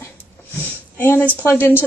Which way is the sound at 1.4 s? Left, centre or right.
Left.